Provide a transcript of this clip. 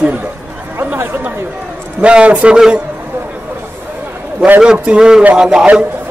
Ma aan fogay, waad og tihiin waxa dhacay.